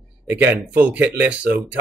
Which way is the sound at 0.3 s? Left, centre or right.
Centre.